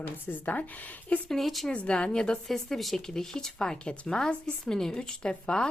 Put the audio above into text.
Sizden. İsmini içinizden ya da sesli bir şekilde hiç fark etmez. İsmini 3 defa.